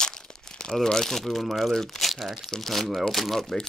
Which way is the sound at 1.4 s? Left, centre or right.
Centre.